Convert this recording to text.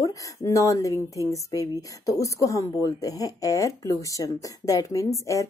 Non living things पे भी, तो उसको हम बोलते हैं air pollution. That means air।